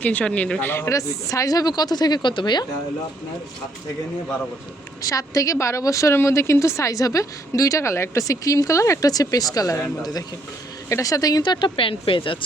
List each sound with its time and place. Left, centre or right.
0.0 s a man's voice: left
0.6 s speech: left
0.9 s speech: left
5.0 s a woman's voice: left
10.8 s speech: left